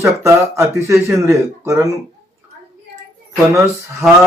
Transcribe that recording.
शकता, अतिशय सेंद्रिय, कारण फणस हा.